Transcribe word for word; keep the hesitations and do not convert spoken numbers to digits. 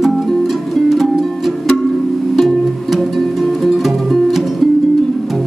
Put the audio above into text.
(no speech)